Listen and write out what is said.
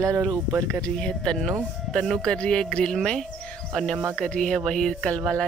और ऊपर कर रही है तन्नू, तन्नू कर रही है ग्रिल में और न्यमा कर रही है वही कल वाला।